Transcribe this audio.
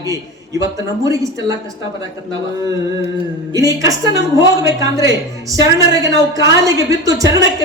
ಇವತ್ತು ನಮ್ಮೂರಿಗೆ ಇಷ್ಟೆಲ್ಲ ಕಷ್ಟ ಬರಾಕತ್ತಾವ. ಇನ್ನು ಈ ಕಷ್ಟ ನಮ್ಗೆ ಹೋಗ್ಬೇಕಂದ್ರೆ ಶರಣರಿಗೆ ನಾವು ಕಾಲಿಗೆ ಬಿದ್ದು ಚರಣಕ್ಕೆ.